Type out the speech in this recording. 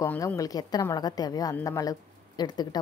உங்களுக்கு எத்தனை மிளகா தேவையோ அந்த அளவுக்கு எடுத்துக்கிட்டால்.